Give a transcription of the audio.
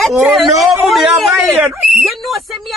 Oh no, mommy, I'm iron. You know, say me.